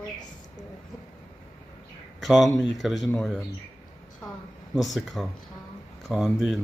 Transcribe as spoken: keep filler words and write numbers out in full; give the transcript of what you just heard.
İstiyorum. Kaan mı iyi kaleci, Neuer mi? Kaan. Nasıl Kaan? Kaan. Kaan değil.